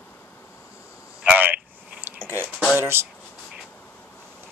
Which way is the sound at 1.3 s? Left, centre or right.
Right.